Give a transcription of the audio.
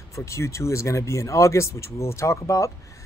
For Q2 is going to be in August, which we will talk about.